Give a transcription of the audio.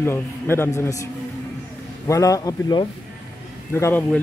Love, mesdames et messieurs. Vwala, anpil love. Nou kapab wè.